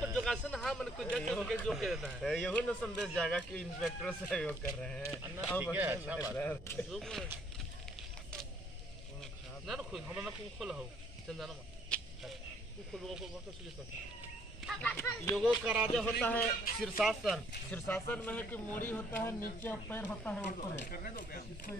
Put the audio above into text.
योगासन हाँ मैंने कोई जग के जोक के रहता है। यही ना संदेश जाएगा कि इंस्पेक्टर सहयोग कर रहे हैं। ठीक है, अच्छा बात है। ना ना खोल हमरा ना खोल हो चंदा ना खोल को सुझे। योगों का राजा होता है शीर्षासन। शीर्षासन में है कि मूड़ी होता है नीचे और पैर होता है ऊपर। इसको।